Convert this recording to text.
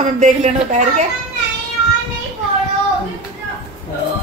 हमें देख लेना उतार के।